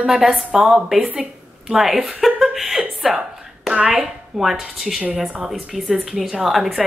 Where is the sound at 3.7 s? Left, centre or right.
Right.